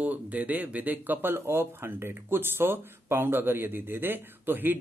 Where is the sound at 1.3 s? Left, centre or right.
Right.